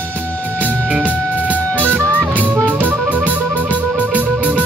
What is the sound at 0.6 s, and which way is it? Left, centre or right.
Music, right.